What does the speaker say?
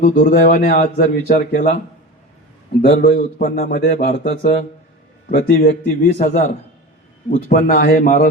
दुर्दैवाने आज जर विचार केला, दरडोई उत्पन्नामध्ये भारताचं प्रति व्यक्ती 20,000 उत्पन्न आहे. महाराष्ट्र.